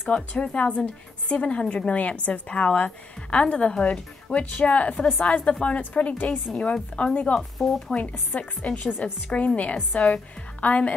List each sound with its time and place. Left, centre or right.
0.1 s a woman's voice: left
6.5 s a woman's voice: left
7.5 s speech: centre
7.9 s a woman's voice: left
9.0 s a woman's voice: left